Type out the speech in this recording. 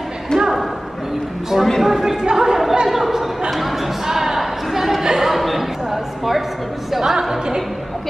No. For me. Sparks. So Ah, okay. Okay.